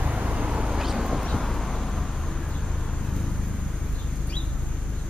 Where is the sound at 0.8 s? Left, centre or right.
Centre.